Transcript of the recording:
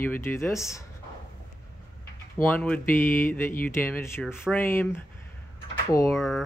You would do this. One would be that you damaged your frame or